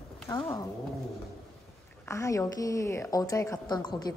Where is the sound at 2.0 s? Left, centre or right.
Centre.